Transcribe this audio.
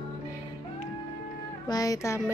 Vitamin.